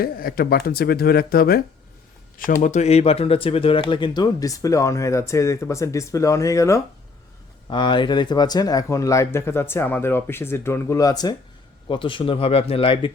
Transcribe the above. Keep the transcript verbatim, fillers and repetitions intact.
একটা বাটন চেপে ধরে রাখতে হবে। সম্ভবত এই বাটনটা চেপে ধরে রাখলে কিন্তু ডিসপ্লে অন হয়ে যাচ্ছে। এই দেখতে পাচ্ছেন, ডিসপ্লে অন হয়ে গেল। আর এটা দেখতে পাচ্ছেন, এখন লাইভ দেখা যাচ্ছে আমাদের অফিসে যে ড্রোনগুলো আছে, কত সুন্দরভাবে আপনি লাইভ।